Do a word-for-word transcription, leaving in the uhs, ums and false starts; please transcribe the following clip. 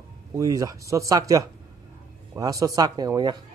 Ui giời, xuất sắc chưa? Quá xuất sắc nha các bác nhá.